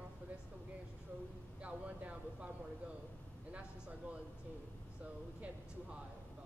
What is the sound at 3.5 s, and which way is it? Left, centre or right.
Speech, right.